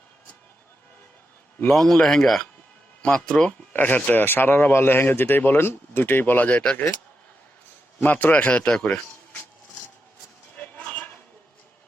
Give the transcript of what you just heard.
Long lehenga মাত্র 1000 টাকা। সারারা বা লেহেঙ্গা যেটাই বলেন, দুইটাই বলা যায় এটাকে, মাত্র 1000 টাকা করে।